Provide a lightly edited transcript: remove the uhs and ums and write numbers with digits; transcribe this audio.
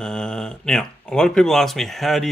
Now, a lot of people ask me, how do